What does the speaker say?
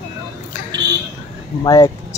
मैं।